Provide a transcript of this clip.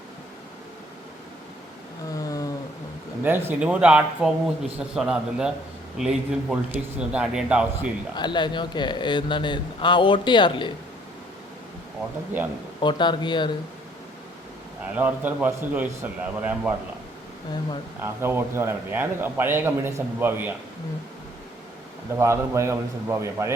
എന്തായാലും സിനിമ ഒരു ആർട്ട് ഫോമും ബിസിനസ്സുമാണ്. അതിൽ religion, politics add ചെയ്യേണ്ട ആവശ്യമില്ല. അല്ല, ഇനി ഓക്കെ, എന്താണ് ആ വോട്ട് ചെയ്യാറില്ലേ? വോട്ടൊക്കെ ചെയ്യാറുണ്ട്. വോട്ട് ആർക്ക് ചെയ്യാറ്? ഞാൻ ഓരോരുത്തരുടെ പേഴ്സണൽ ചോയ്സ് അല്ല, അത് പറയാൻ പാടില്ല. ആർക്കാ വോട്ടിന് പറയാൻ പറ്റില്ല. ഞാൻ പഴയ കമ്മ്യൂണിസ്റ്റ് അനുഭാവിയാണ്. എന്റെ ഫാദർ പഴയ കമ്മ്യൂണിസ്റ്റ് അനുഭാവിയാണ്. പഴയ.